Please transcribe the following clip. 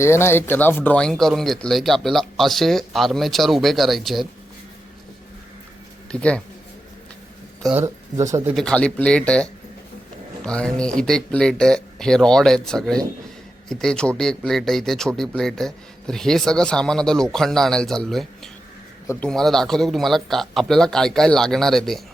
हे ना एक रफ ड्रॉइंग करून घेतलं आहे की आपल्याला असे आर्मेचर उभे करायचे आहेत. ठीक आहे. तर जसं तिथे खाली प्लेट आहे आणि इथे एक प्लेट आहे, हे रॉड आहेत सगळे, इथे छोटी एक प्लेट आहे, इथे छोटी प्लेट आहे. तर हे सगळं सामान आता लोखंड आणायला चाललो आहे. तर तुम्हाला दाखवतो की तुम्हाला आपल्याला काय काय लागणार आहे ते.